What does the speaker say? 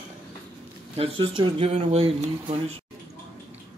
My sister was giving away new furniture.